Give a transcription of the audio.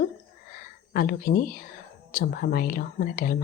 আলুখিনি চম্ভাৰ মাৰি লওঁ, মানে তেল।